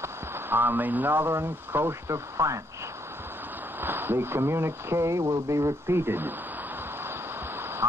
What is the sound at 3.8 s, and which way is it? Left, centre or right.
Speech, right.